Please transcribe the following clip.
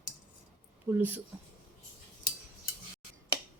పులుసు.